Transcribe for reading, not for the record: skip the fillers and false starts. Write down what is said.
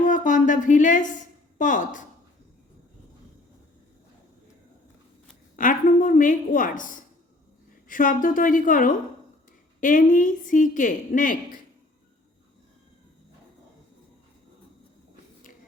Walk on the village path. 8 number, make words, শব্দ তৈরি করো। NECK, neck.